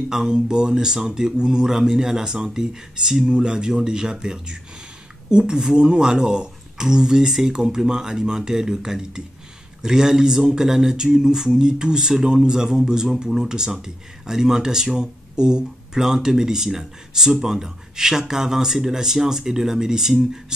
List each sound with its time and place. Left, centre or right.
0.1 s speech: centre